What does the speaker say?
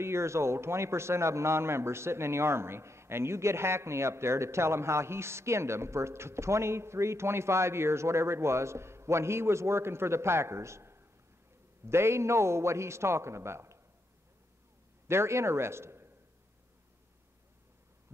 Years old, 20% of them non-members sitting in the armory, and you get Hackney up there to tell them how he skinned them for 23, 25 years, whatever it was, when he was working for the Packers. They know what he's talking about. They're interested.